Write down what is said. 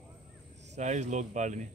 Size लोग बाढ़नी।